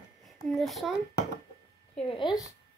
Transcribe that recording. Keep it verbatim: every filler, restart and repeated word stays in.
And this one, here it is.